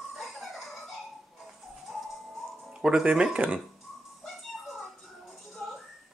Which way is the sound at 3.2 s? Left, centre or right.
Right.